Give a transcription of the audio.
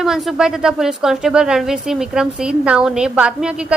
મનસુખભાઈ તથા police constable Ranveer Singh Vikramsinh નાઓને બાતમી હકીકત.